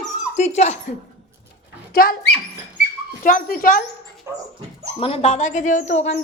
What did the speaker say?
তুই চল চল চল, তুই চল। মানে দাদাকে যেহেতু ওখান।